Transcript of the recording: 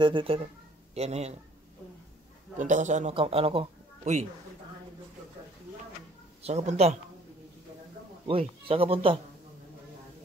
Ito, ito, ito. Yan, yan. Punta ka sa ano ko. Uy. Saan ka punta? Uy, saan ka punta?